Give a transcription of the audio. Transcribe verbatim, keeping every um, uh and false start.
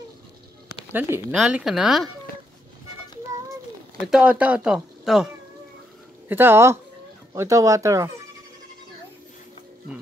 Dali, nali ka na. Ito, ito, ito. Ito. Ito, oh. Ito, water, oh.